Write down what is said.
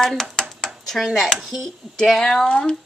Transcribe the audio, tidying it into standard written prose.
Turn that heat down.